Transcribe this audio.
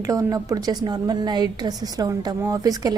ఇంట్లో ఉన్నప్పుడు just normal night డ్రెస్సెస్లో ఉంటాము. ఆఫీస్కి.